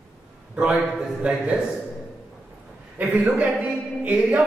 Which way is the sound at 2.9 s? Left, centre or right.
Right.